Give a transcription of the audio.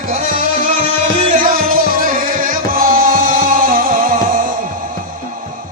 ઘડિયાળો રે.